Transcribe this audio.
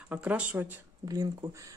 Окрашивать глинку.